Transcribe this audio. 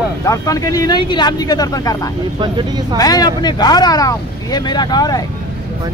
दर्शन के लिए नहीं कि राम जी के दर्शन करना है, पंचवटी के मैं अपने घर आ रहा हूँ, ये मेरा घर है।